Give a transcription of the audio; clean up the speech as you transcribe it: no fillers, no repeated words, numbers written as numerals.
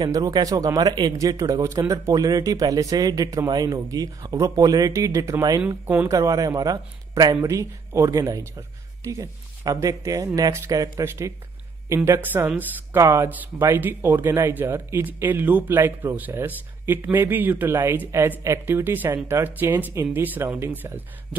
अंदर वो कैसे होगा, हमारा एग्जिटेड होगा, उसके अंदर पोलरिटी पहले से डिटरमाइन होगी, और वो पोलरिटी डिटरमाइन कौन करवा रहा है, हमारा प्राइमरी ऑर्गेनाइजर। ठीक है, अब देखते हैं next characteristic. Inductions caused by the organizer is a loop like process. It may be utilized as activity center change in the surrounding cells. जो